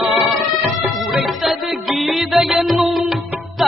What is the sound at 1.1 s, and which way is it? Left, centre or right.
Music, centre.